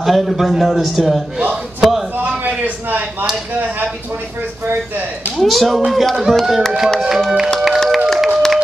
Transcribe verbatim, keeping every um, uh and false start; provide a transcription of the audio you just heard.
I had to bring notice to it. Welcome to But Songwriters Night, Micah. Happy twenty-first birthday. So we've got a birthday request.